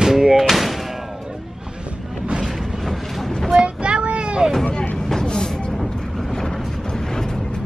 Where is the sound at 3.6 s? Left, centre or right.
Right.